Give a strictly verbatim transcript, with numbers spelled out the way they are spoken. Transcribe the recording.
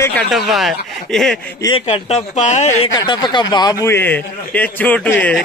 ये कटप्पा है, ये ये कटप्पा है, ये कटप्पा का मामू है, ये छोटू है।